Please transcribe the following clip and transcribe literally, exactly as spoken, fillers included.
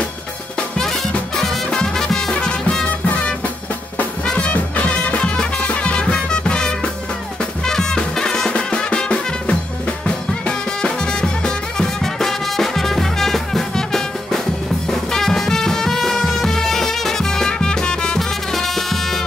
(no speech)